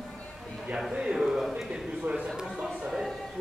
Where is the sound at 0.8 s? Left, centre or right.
Centre.